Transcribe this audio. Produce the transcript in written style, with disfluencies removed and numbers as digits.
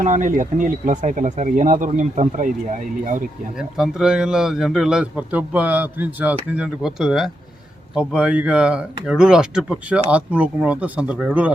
ಚುನಾವಣೆಯಲ್ಲಿ ಅಥಣಿಯಲ್ಲಿ ಪ್ಲಸ್ ಆಯ್ತಲ್ಲ ಸರ್, ಏನಾದರೂ ನಿಮ್ಮ ತಂತ್ರ ಇದೆಯಾ ಇಲ್ಲಿ, ಯಾವ ರೀತಿ ಅಂತ? ಏನು ತಂತ್ರ ಇಲ್ಲ, ಜನರು ಎಲ್ಲ ಪ್ರತಿಯೊಬ್ಬ ಅಥಣಿ ಜನರಿಗೆ ಗೊತ್ತದೆ. ಒಬ್ಬ ಈಗ ಎರಡೂ ರಾಷ್ಟ್ರೀಯ ಪಕ್ಷ ಆತ್ಮಲೋಕ ಮಾಡುವಂಥ ಸಂದರ್ಭ, ಎರಡೂ.